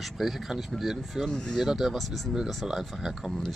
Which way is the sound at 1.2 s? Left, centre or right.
Left.